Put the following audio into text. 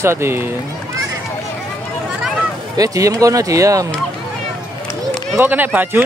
Din. Wis diem kono, diem. Engko kena baju.